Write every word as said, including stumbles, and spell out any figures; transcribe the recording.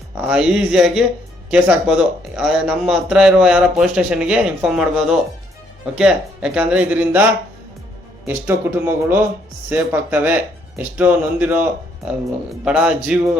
ಈಸಿಯಾಗಿ ಕೇಸ್ ಹಾಕ್ಬೋದು. ಆ, ನಮ್ಮ ಹತ್ರ ಇರುವ ಯಾರೋ ಪೊಲೀಸ್ ಸ್ಟೇಷನ್ಗೆ ಇನ್ಫಾರ್ಮ್ ಮಾಡ್ಬೋದು. ಓಕೆ, ಯಾಕಂದರೆ ಇದರಿಂದ ಎಷ್ಟೋ ಕುಟುಂಬಗಳು ಸೇಫ್ ಆಗ್ತವೆ, ಎಷ್ಟೋ ನೊಂದಿರೋ ಆ, ಬಡ ಜೀವ.